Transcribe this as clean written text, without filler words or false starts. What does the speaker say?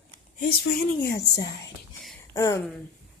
It's raining outside.